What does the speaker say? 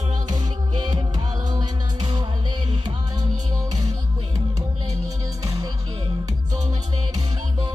Girls to get it, follow, and I know I let it. Part of me won't let me quit, won't let me just not say shit. So much that you be.